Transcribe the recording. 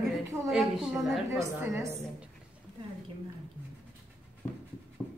Gülük olarak El işiler falan kullanabilirsiniz. öyle. Dergi mergi.